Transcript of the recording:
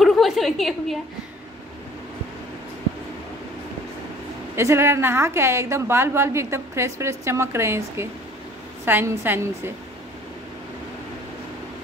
गुरु बजरंगी हो गया। ऐसे लग रहा है नहा के आया, एकदम बाल बाल भी एकदम फ्रेश फ्रेश चमक रहे हैं इसके, शाइनिंग शाइनिंग से।